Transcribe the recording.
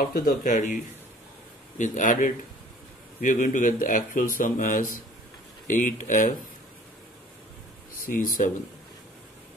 After the carry is added, we are going to get the actual sum as 8F C7.